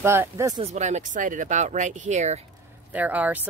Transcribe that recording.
But this is what I'm excited about right here. There are some